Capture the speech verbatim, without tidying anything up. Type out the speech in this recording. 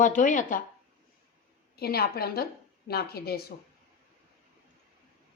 ધોયા હતા એને આપણે અંદર નાખી દઈશું.